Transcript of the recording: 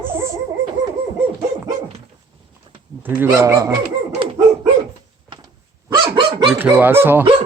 돼지가 이렇게 와서.